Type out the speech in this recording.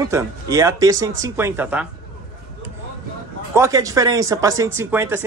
E é a T150, tá? Qual que é a diferença para 150 e